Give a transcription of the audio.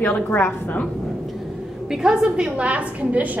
Be able to graph them. Because of the last condition,